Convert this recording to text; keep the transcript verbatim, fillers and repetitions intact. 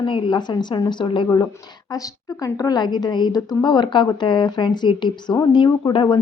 ಇಲ್ಲ ಸಣ್ಣ ಸಣ್ಣ ಸೊಳ್ಳೆಗಳು, ಅಷ್ಟು ಕಂಟ್ರೋಲ್ ಆಗಿದೆ. ಇದು ತುಂಬ ವರ್ಕ್ ಆಗುತ್ತೆ ಫ್ರೆಂಡ್ಸ್ ಈ ಟಿಪ್ಸು. ನೀವು ಕೂಡ ಒಂದು.